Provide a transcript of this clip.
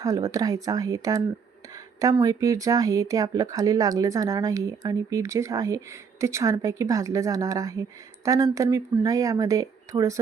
हलवत राहायचं आहे. त्यामुळे पीठ जे आहे ते आपलं खाली लागलं जाणार नाही आणि पीठ जे आहे ते छानपैकी भाजलं जाणार आहे. त्यानंतर मी पुन्हा यामध्ये थोडंसं.